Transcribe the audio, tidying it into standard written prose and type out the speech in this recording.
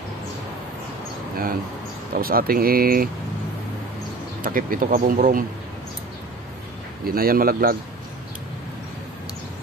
Yan. Tapos ating i takip ito, kabrumbrum. Hindi na yan malaglag.